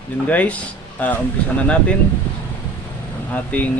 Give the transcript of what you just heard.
Yun guys, umpisa na natin ang ating